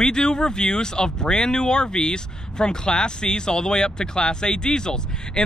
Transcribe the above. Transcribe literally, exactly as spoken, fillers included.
We do reviews of brand new R Vs from Class C's all the way up to Class A diesels. And